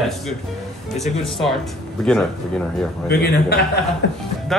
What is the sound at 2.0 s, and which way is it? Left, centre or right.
Speech, centre.